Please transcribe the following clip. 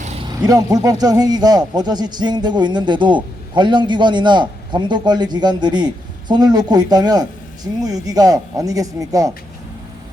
이런 불법적 행위가 버젓이 진행되고 있는데도 관련 기관이나 감독관리 기관들이 손을 놓고 있다면 직무유기가 아니겠습니까?